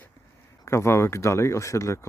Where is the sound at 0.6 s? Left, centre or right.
Left.